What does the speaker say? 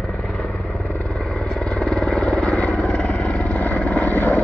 (no speech)